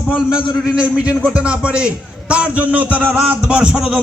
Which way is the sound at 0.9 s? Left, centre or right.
Centre.